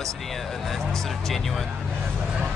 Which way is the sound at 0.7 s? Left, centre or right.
Centre.